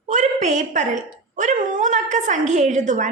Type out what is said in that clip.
ഒരു പേപ്പറിൽ ഒരു മൂന്നക്ക സംഖ്യ എഴുതുവാൻ.